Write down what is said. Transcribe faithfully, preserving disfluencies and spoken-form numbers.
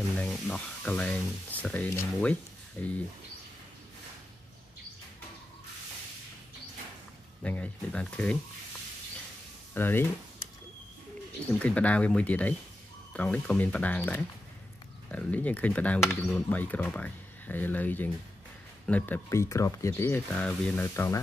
ខ្ញុំនឹងដោះកន្លែងសេរីនឹងមួយហើយហ្នឹងហើយដូចបានឃើញឥឡូវនេះខ្ញុំឃើញបដាងវាមួយទៀតហើយត្រង់នេះក៏មានបដាងដែរឥឡូវនេះយើងឃើញបដាងវាចំនួនបីគ្រាប់ហើយហើយឥឡូវយើងនៅតែពីរគ្រាប់ទៀតទេតើវានៅត្រង់ណា?